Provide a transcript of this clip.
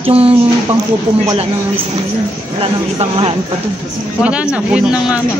Yung pangpupo mo, wala nang mis ano yun. Wala nang ibang mahaan pa dun. Wala na, yun na nga lang.